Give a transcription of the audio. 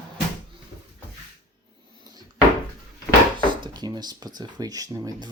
З такими специфічними.